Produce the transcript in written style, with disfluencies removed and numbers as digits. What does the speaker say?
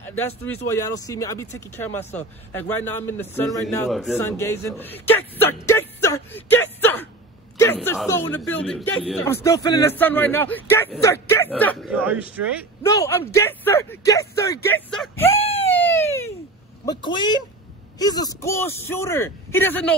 That's the reason why y'all don't see me. I be taking care of myself. Like right now, I'm in the sun right now, sun gazing. Gangster, gangster, gangster, gangster soul in the building. Gangster. I'm still feeling the sun right now. Gangster, gangster. Yo, are you straight? No, I'm gangster, gangster, gangster. Hey! McQueen, he's a school shooter. He doesn't know.